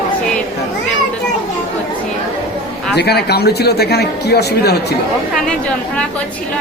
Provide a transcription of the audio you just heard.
করছে। যেখানে কামড়েছিল সেখানে কি অসুবিধা হচ্ছিল? ওখানে যন্ত্রণা করছিল।